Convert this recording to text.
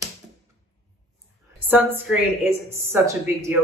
Sunscreen is such a big deal.